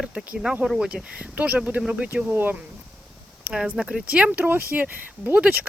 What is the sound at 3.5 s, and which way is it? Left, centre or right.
Speech, centre.